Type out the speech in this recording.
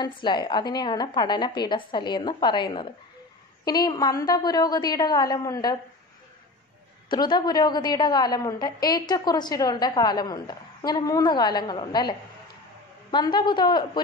മനസ്സിലായോ? അതിനെയാണ് പഠന പീഠസ്ഥലി എന്ന് പറയുന്നത്. ഇനി മന്ദപുരോഗതിയുടെ കാലമുണ്ട്, ദ്രുത പുരോഗതിയുടെ കാലമുണ്ട്, ഏറ്റക്കുറച്ചിലുകളുടെ കാലമുണ്ട്. അങ്ങനെ മൂന്ന് കാലങ്ങളുണ്ട് അല്ലേ? മന്ദ.